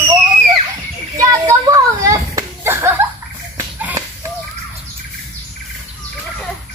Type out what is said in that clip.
Jaga banget.